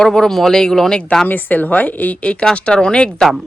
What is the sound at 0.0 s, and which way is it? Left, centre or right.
Speech, centre.